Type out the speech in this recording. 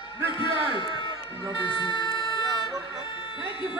Nicky Hype. Love you, sweetie. Thank you.